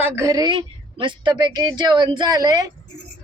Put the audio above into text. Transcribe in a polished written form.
घरी मस्तपैकी जेवण झालंय.